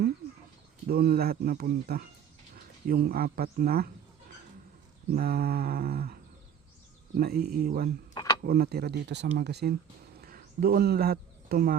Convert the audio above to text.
Doon lahat napunta. Yung apat na naiiwan o natira dito sa magasin. Doon lahat.